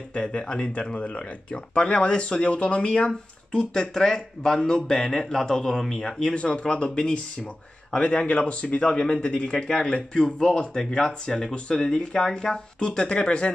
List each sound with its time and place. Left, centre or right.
0.1 s speech: left
3.1 s speech: centre
6.2 s speech: left